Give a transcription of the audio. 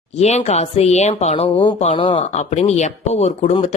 ஏன் காசு, ஏன் பணம், உன் பணம் அப்படின்னு எப்ப ஒரு குடும்பத்தை.